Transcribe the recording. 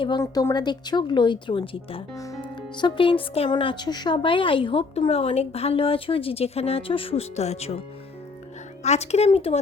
এবং তোমরা দেখছো glow with Ranjita. So friends, কেমন আছো সবাই? I hope তোমরা অনেক ভালো আছো, যে যেখানে আছো সুস্থ আছো। আজকের আমি তোমাদের